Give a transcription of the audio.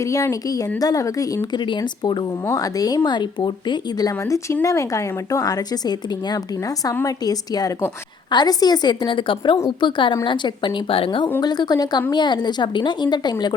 பிரியாணிக்கு எந்த அளவுக்கு இன்க்ரீடியன்ட்ஸ் போடுவோமோ அதே மாதிரி போட்டு இதில் வந்து சின்ன வெங்காயம் மட்டும் அரைச்சி சேர்த்துட்டீங்க அப்படின்னா செம்ம டேஸ்டியாக இருக்கும். அரிசியை சேர்த்துனதுக்கப்புறம் உப்பு காரம்லாம் செக் பண்ணி பாருங்கள். உங்களுக்கு கொஞ்சம் கம்மியாக இருந்துச்சு அப்படின்னா இந்த டைமில்.